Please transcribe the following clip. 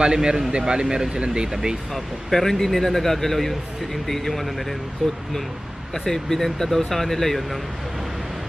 Bali meron silang database. Opo. Pero hindi nila nagagalaw yung ano nila, yung code nun. Kasi binenta daw sa kanila yon ng